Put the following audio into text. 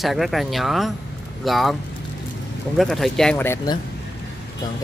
Sạc rất là nhỏ, gọn, cũng rất là thời trang và đẹp nữa. Còn.